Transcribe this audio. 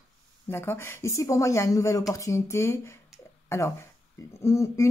D'accord? Ici, pour moi, il y a une nouvelle opportunité. Alors, une